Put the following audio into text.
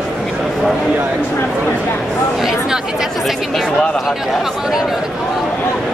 Yeah, it's not. It's at the secondary. There's a lot of hot gas. How well do you know the co-op?